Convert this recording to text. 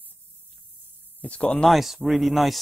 It's got a nice, really nice